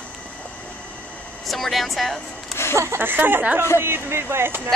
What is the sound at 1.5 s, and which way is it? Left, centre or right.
Speech, centre.